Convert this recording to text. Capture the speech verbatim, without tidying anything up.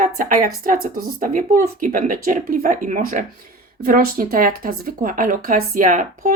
A jak stracę, to zostawię bulwki, będę cierpliwa i może wrośnie tak jak ta zwykła alokazja.